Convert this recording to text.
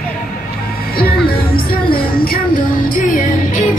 만남, 설렘, 감동 뒤엔.